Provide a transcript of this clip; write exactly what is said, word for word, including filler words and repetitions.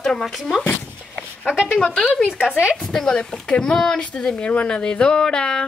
Otro máximo. Acá tengo todos mis cassettes. Tengo de Pokémon, este es de mi hermana de Dora.